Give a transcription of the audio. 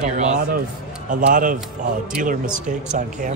A lot of dealer mistakes on camera.